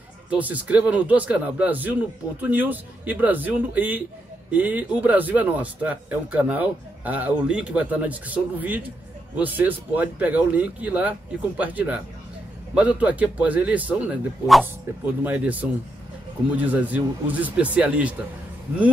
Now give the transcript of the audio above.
Então se inscreva nos dois canais, Brasil no Ponto News e Brasil no, e o Brasil é Nosso, tá? É um canal, o link vai estar na descrição do vídeo. Vocês podem pegar o link e ir lá e compartilhar. Mas eu tô aqui após a eleição, né? Depois de uma eleição, como diz assim os especialistas,